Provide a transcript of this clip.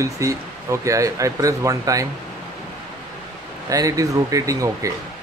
Will see. Okay, I press one time and it is rotating okay.